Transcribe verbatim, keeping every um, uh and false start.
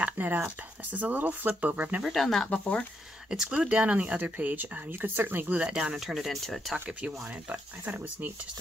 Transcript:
It up. This is a little flip over. I've never done that before. It's glued down on the other page. Um, you could certainly glue that down and turn it into a tuck if you wanted, but I thought it was neat just to